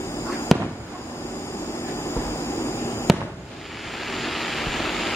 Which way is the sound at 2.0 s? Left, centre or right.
Left.